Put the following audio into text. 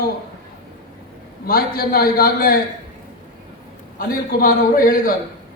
ಮಾಹಿತಿಯನ್ನ ಈಗಾಗಲೇ ಅನಿಲ್ ಕುಮಾರ್ ಅವರು ಹೇಳಿದ್ದಾರೆ.